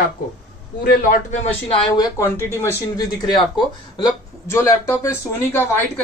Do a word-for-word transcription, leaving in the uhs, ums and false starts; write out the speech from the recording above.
आपको। पूरे लॉट में मशीन आए हुए हैं, क्वांटिटी मशीन भी दिख रही है आपको। मतलब जो लैपटॉप है सोनी का व्हाइट।